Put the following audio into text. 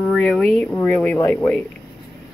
Really, really lightweight.